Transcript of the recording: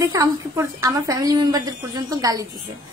দেখে আমাকে, আমার ফ্যামিলি মেম্বারদের পর্যন্ত গালি দিছে।